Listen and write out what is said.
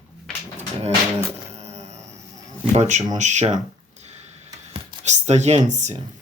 Бачимо ще в Стаєнці.